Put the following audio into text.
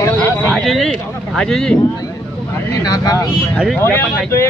हाँ जी, हाँ जी, अपनी नाकामी।